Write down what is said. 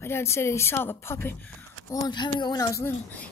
My dad said he saw the puppet a long time ago when I was little.